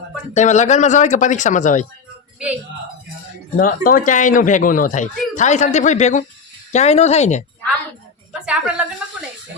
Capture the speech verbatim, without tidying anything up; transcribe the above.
તો એમાં લગ્નમાં જવાય કે પરીક્ષામાં જવાય? બે. ન તો ક્યાંય નું ભેગું ન થાય. થાય શાંતિભાઈ ભેગું? ક્યાંય ન થાય ને. પછી આપણા લગ્નમાં કોણ આવશે?